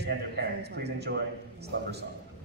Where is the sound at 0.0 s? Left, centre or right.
Right.